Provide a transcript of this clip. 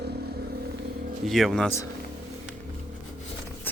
Є в нас.